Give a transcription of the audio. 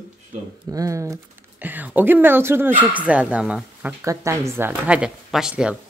Şurada mı? O gün ben oturdum ve çok güzeldi ama. Hakikaten güzeldi. Hadi başlayalım.